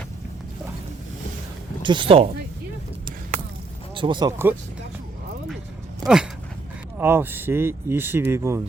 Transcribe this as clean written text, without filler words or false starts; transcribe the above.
주소. 접었어. 9시 22분.